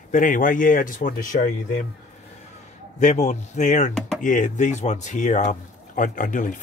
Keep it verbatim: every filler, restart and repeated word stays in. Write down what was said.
But anyway, yeah, I just wanted to show you them, them on there, and yeah, these ones here. Um, I, I nearly